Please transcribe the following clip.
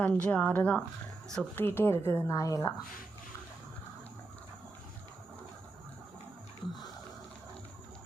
5, 6 தான் சுற்றிகிட்டே இருக்குது நாயெல்லாம்.